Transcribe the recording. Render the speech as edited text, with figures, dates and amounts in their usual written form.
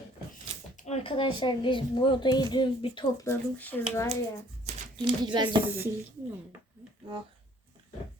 Arkadaşlar, biz bu odayı dün bir toplamışız var ya. Dün değil bence bugün. Sildim mi? Ah.